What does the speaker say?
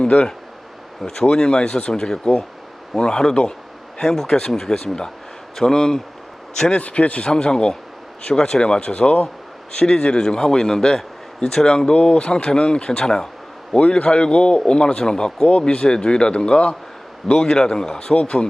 들 좋은 일만 있었으면 좋겠고 오늘 하루도 행복했으면 좋겠습니다. 저는 제네시스 PH330 휴가철에 맞춰서 시리즈를 좀 하고 있는데 이 차량도 상태는 괜찮아요. 오일 갈고 55,000원 받고 미세 누유라든가 녹이라든가 소모품.